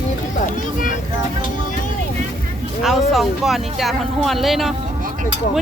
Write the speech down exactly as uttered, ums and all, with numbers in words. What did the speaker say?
เอาสองก้อนนี่จ้าฮ้อนๆเลยเนาะ